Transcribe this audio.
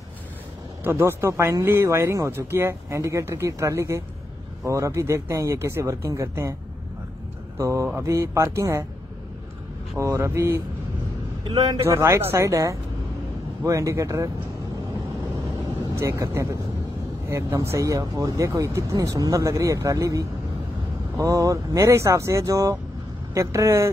तो दोस्तों finally wiring हो चुकी है इंडिकेटर की ट्राली के, और अभी देखते हैं ये कैसे वर्किंग करते हैं। तो अभी पार्किंग है और अभी जो राइट साइड है वो इंडिकेटर चेक करते हैं, एकदम सही है। और देखो ये कितनी सुंदर लग रही है ट्राली भी। और मेरे हिसाब से जो ट्रैक्टर।